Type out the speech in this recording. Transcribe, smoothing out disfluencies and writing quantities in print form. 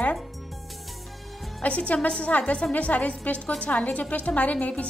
और इसी चम्मच की सहायता से हमने सारे पेस्ट को छान लिया। जो पेस्ट हमारे नहीं।